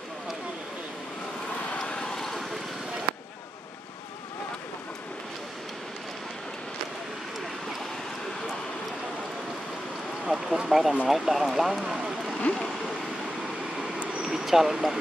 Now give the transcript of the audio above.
អត់គាត់បើតែមួយថ្ងៃដោះឡើងឡើងវាចលដោះ។